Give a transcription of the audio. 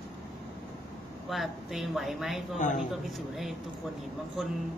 ว่าตัวเองไหวไหมก็วันนี้ก็พิสูจน์ให้ทุกคนเห็นบางคน